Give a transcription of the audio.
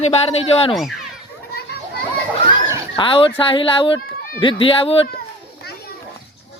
બહાર નહીં જવાનું. Out Sahil, out Riddhi, out.